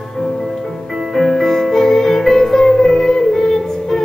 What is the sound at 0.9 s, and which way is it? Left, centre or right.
Music, centre.